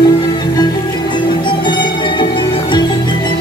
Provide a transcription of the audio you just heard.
(no speech)